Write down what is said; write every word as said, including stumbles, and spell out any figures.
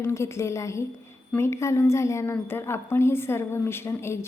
घेतलेलं आहे. मीठ घालून झाल्यानंतर आपण हे सर्व मिश्रण एक.